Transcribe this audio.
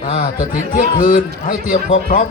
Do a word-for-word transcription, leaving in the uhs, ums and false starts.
อ่าจะถึงเที่ยงคืนให้เตรียมความพร้อม